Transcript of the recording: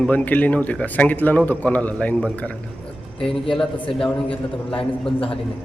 बंद केली नव्हती का? सांगितलं नव्हतं कोणाला लाईन बंद करायला? त्यांनी केलं तसं डाउनिंग घेतलं तर पण लाईनच बंद झाली नाही.